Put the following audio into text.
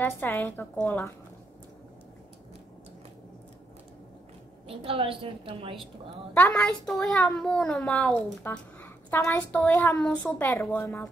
Tässä ehkä kola. Minkälaista tämä maistuu? Tämä maistuu ihan mun maulta. Tämä maistuu ihan mun supervoimalta.